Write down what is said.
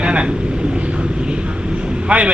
นั่นน่ะ ให้ไป